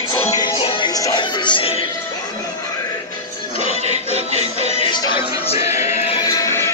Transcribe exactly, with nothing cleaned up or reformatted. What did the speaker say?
Cookie, cookie, Cypress Cookie, cookie, cookie, Cypress.